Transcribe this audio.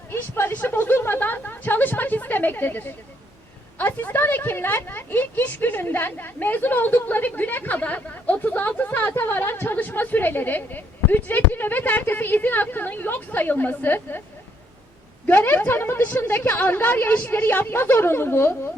İş barışı bozulmadan çalışmak istemektedir. Asistan hekimler ilk iş gününden mezun oldukları güne kadar 36 saate varan çalışma süreleri, ücretli nöbet ertesi izin hakkının yok sayılması, görev tanımı dışındaki angarya işleri yapma zorunluluğu,